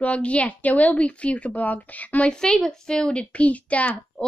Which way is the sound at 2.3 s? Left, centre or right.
Centre.